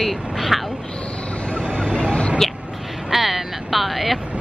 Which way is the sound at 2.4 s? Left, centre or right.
Centre.